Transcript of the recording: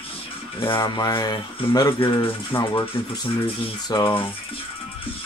Yeah, the Metal Gear is not working for some reason, so.